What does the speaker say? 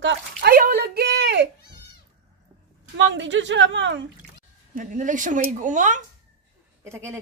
Ka ayaw lagi. Mang, di jud siya, mang. Nadi na lang siya maigo, mang. Ita.